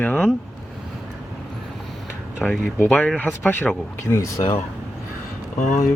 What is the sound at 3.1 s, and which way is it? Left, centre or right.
Speech, left.